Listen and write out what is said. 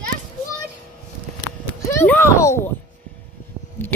No!